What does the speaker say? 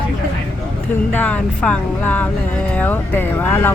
ถึงด่านฝั่งลาวแล้ว แต่ว่าเรา